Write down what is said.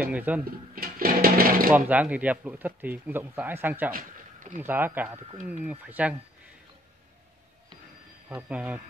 Người dân. Form dáng thì đẹp, nội thất thì cũng rộng rãi sang trọng, cũng giá cả thì cũng phải chăng. Hoặc.